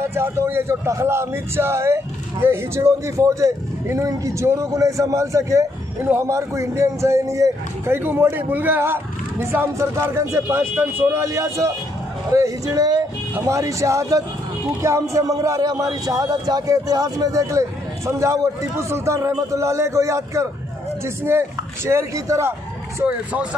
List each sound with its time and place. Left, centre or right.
0.0 s a man's voice: right
7.9 s a man's voice: right
23.0 s speech: centre